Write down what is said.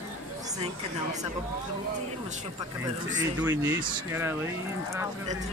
Sim, cada um sabe o que permitia, mas foi para acabar um E do início chegar ali e entrar outra vez.